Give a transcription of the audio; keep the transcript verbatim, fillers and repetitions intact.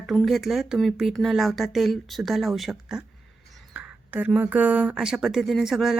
लाटून घेतलं आहे. तुम्ही पीठ न लावता तेलसुद्धा लावू शकता. तर मग अशा पद्धतीने सगळं.